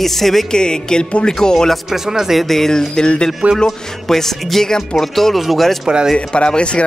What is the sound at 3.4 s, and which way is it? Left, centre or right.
Speech, right.